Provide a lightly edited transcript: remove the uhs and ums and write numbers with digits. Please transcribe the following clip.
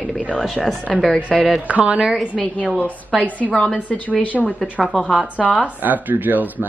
To be delicious. I'm very excited. Connor is making a little spicy ramen situation with the truffle hot sauce. After Jill's